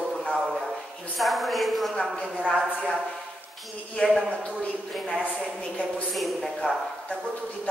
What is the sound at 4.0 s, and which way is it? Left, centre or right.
Speech, centre.